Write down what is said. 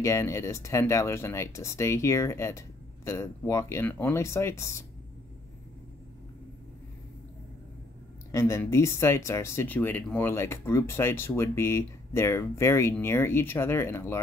Again, it is $10 a night to stay here at the walk-in only sites. And then these sites are situated more like group sites would be. They're very near each other in a large